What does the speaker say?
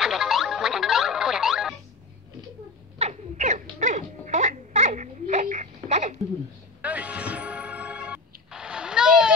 1, 10, quarter. 1, 2, 3, 4, 5, 6, 7. No!